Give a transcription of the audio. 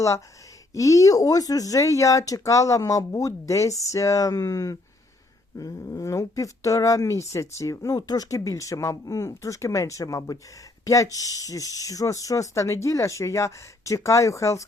І ось уже я чекала, мабуть, десь ну, півтора місяці, ну, трошки більше, трошки менше, мабуть. 5, шоста неділя, що я чекаю Health.